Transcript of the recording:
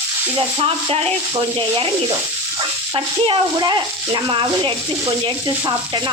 இதை சாப்பிட்டாலே கொஞ்சம் இறங்கிடும். பச்சையாக கூட நம்ம அவல் எடுத்து கொஞ்சம் எடுத்து சாப்பிட்டோன்னா.